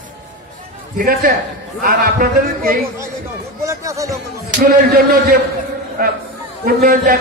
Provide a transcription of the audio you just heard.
ঠিক আছে? আর আপনাদের এই স্কুলের জন্য যে উন্নয়ন।